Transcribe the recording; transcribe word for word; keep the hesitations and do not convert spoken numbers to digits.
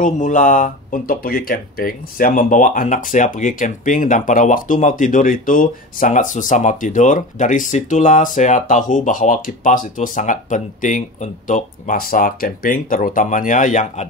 Mula untuk pergi camping, saya membawa anak saya pergi camping dan pada waktu mau tidur itu sangat susah mau tidur. Dari situlah saya tahu bahawa kipas itu sangat penting untuk masa camping, terutamanya yang ada.